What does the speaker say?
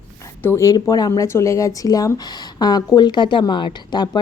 তো এরপর আমরা চলে গেছিলাম কলকাতা মাঠ। তারপর।